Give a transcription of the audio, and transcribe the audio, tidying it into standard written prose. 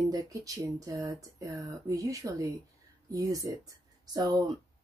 In the kitchen that we usually use it. So.